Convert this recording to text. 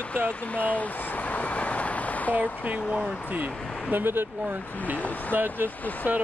2,000 miles powertrain warranty, limited warranty. It's not just a set.